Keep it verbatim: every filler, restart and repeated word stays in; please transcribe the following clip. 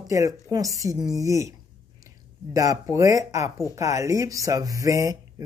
Elle consignée? D'après Apocalypse vingt.